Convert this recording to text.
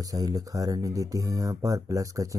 सही लिखा रहने देते हैं यहाँ पर, प्लस का चिन्ह।